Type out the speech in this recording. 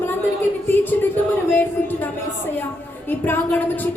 అందరికీ తీర్చిదిద్దమని వేడుకుంటున్నాం యేసయ్య. ఈ ప్రాంగణము చుట్టూ.